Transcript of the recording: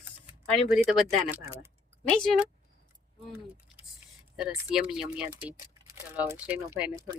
પાણીપુરી તો બધાને ભાવે, નહીં શ્રીનુ? સરસ યમી યમી હતી. ચલો, હવે શ્રીનુભાઈને થોડી.